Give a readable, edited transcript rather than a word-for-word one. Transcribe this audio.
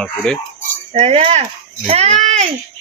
পুরে।